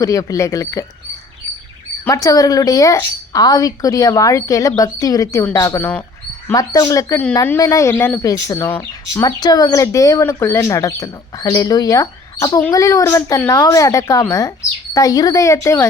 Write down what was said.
பிள்ளைகளுக்கு மற்றவர்களுடைய ஆவிக்குரிய வாழ்க்கையில் பக்தி விருத்தி உண்டாகணும். மற்றவங்களுக்கு நன்மைனா என்னன்னு பேசணும். மற்றவங்களை தேவனுக்குள்ளே நடத்தணும். ஹல்லேலூயா. அப்போ உங்களில் ஒருவன் தன் நாவை அடக்காமல் தன் இருதயத்தை.